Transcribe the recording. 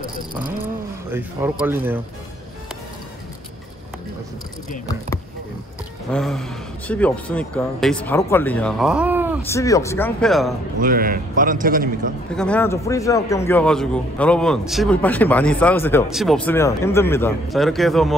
아, 에이스 바로 깔리네요. 아, 칩이 없으니까 에이스 바로 깔리냐. 아, 칩이 역시 깡패야. 오늘 빠른 퇴근입니까? 퇴근해야죠. Freeze out 경기여가지고. 여러분, 칩을 빨리 많이 쌓으세요. 칩 없으면 힘듭니다. 자, 이렇게 해서 뭐.